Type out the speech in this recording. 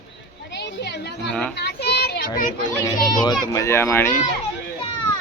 હા, बहुत મજા માણી.